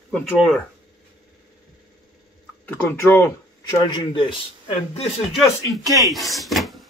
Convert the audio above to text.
Controller to control charging this. And this is just in case.